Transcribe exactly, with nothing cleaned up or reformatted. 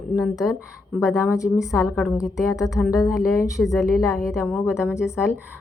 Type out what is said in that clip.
नंतर बदामाची मी साल काढून घेते. आता थंड झाले आणि शिजलेलं आहे, त्यामुळे बदामाचे साल.